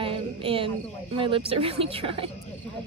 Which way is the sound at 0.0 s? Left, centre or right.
Centre.